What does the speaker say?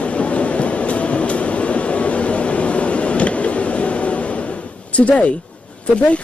Today, the bakery